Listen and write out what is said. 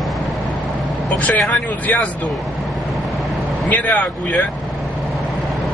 Po przejechaniu zjazdu nie reaguje.